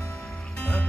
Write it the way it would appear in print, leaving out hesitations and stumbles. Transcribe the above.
(no speech)